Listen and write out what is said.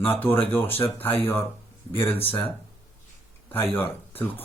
Naturaga o'xshab tayyor berilsa, tayyor til.